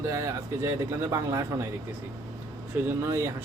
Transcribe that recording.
আজকে যাই দেখলাম যে বাংলা হাঁসও নাই দেখতেছি, সেই জন্য এই।